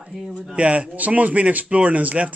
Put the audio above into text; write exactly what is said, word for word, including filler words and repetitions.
Yeah, someone's been exploring and has left.